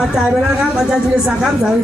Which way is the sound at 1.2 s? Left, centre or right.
Centre.